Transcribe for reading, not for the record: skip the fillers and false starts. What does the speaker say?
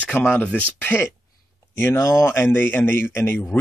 Come out of this pit, you know, and they.